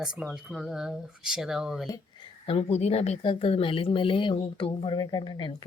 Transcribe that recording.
Small small fish ಅದಾವ ಅವೆಲ್ಲ. ನಮಗೆ ಪುದೀನ ಬೇಕಾಗ್ತದೆ, ಮ್ಯಾಲಿನ ಮೇಲೆ ಹೋಗಿ ತೊಗೊಂಬರ್ಬೇಕಂದ್ರೆ ನೆನಪು.